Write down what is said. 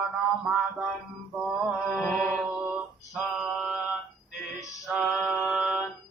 मादन्त। ॐ शान्ति शान्ति।